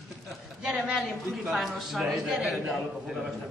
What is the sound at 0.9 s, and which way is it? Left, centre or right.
A man's voice, centre.